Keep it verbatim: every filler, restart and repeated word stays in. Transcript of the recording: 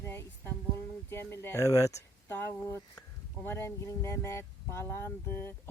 İstanbul'un Cemile, Evet. Davut, Ömer Emgil'in Mehmet, Balandı.